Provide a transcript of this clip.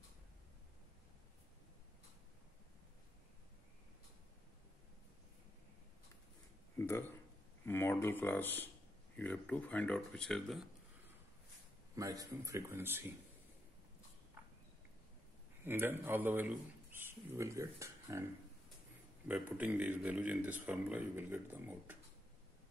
The modal class you have to find out which is the maximum frequency. And then all the values you will get, and by putting these values in this formula you will get the mode.